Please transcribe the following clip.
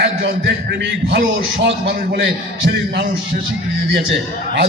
একজন দেশপ্রেমিক, ভালো, সৎ মানুষ বলে সেদিন মানুষ সে স্বীকৃতি দিয়েছে। আজ।